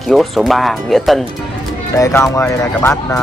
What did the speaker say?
Kiosk số 3 Nghĩa Tân. Đây các ông ơi, đây là cái bát.